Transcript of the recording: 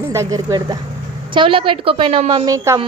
దగ్గరికి పెడతా. చెవులకు పెట్టుకోపోయినావు మమ్మీ.